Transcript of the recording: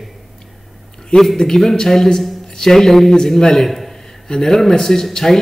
If the given child ID is invalid, an error message child